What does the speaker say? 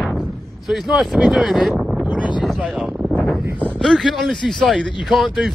So it's nice to be doing it all these years later. Who can honestly say that you can't do